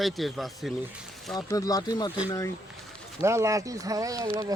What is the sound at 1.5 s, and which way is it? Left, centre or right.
Speech, centre.